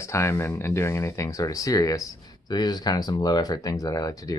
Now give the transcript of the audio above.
Time and doing anything sort of serious. So these are kind of some low effort things that I like to do.